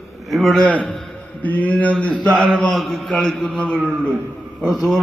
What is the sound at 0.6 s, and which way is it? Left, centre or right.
Mantra, left.